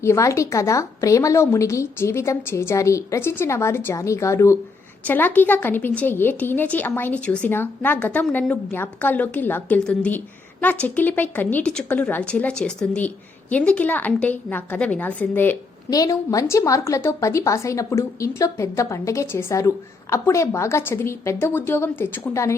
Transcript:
ఇవాల్టి కథ ప్రేమలో మునిగి జీవితం చేజారి. రచించిన వారు జానీ గారు. చలాకీగా కనిపించే ఏ టీనేజీ అమ్మాయిని చూసినా నా గతం నన్ను జ్ఞాపకాల్లోకి లాక్కెళ్తుంది. నా చెక్కిలిపై కన్నీటి చుక్కలు రాల్చేలా చేస్తుంది. ఎందుకిలా అంటే నా కథ వినాల్సిందే. నేను మంచి మార్కులతో 10 పాసైనప్పుడు ఇంట్లో పెద్ద పండగే చేశారు. అప్పుడే బాగా చదివి పెద్ద ఉద్యోగం తెచ్చుకుంటానని.